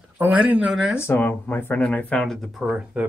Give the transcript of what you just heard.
Oh, I didn't know that. So my friend and I founded the